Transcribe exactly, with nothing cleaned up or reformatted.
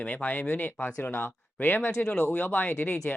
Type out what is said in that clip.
မဲ့ဘိုင်ယန်မြူးနစ်၊ဘာစီလိုနာ၊ရီယယ်မက်ဒရစ်တို့လိုဥရောပရဲ့ဒိတ်ဒိတ်ကြဲ။